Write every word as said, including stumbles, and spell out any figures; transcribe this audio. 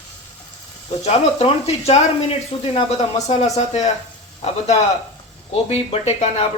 તો ચાલો, ત્રણથી ચાર મિનિટ સુધીના બધા મસાલા સાથે આ બધા કોબી બટેકાને આપણે.